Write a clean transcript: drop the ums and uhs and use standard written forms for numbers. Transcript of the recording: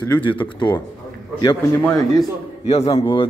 Люди это кто? Я понимаю, есть... Я замглавы.